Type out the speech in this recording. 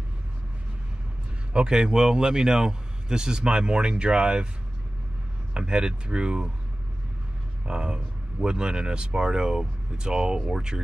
Okay, well, let me know. This is my morning drive. I'm headed through Woodland and Esparto. It's all orchards.